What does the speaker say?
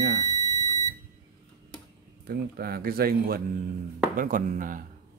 Tức là cái dây nguồn vẫn còn.